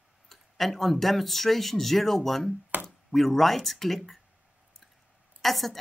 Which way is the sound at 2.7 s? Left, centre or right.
Right.